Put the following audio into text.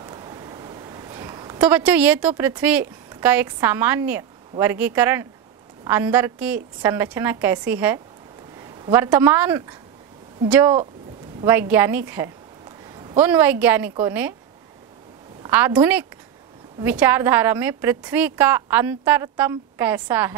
तो बच्चों, ये तो पृथ्वी का एक सामान्य वर्गीकरण, अंदर की संरचना कैसी है। वर्तमान जो वैज्ञानिक है उन वैज्ञानिकों ने आधुनिक विचारधारा में पृथ्वी का अंतरतम कैसा है।